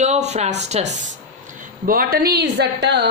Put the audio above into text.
Theophrastus. Botany is the term.